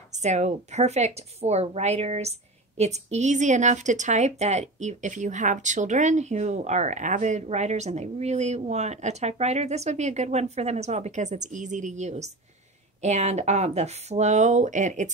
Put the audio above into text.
So perfect for writers. It's easy enough to type that if you have children who are avid writers and they really want a typewriter, this would be a good one for them as well because it's easy to use. And the flow, and it's